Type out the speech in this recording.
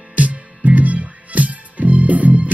(no speech)